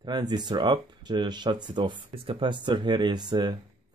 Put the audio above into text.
transistor up, shuts it off. This capacitor here is